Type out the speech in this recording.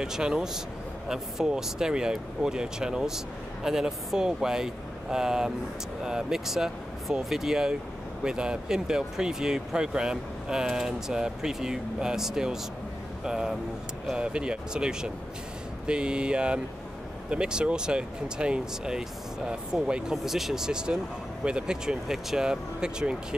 Channels and 4 stereo audio channels, and then a 4-way mixer for video with an inbuilt preview program and preview stills video solution. The mixer also contains a 4-way composition system with a picture-in-picture, picture-in-cue.